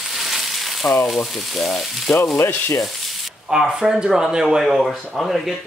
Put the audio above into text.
Oh, look at that. Delicious. Our friends are on their way over, so I'm going to get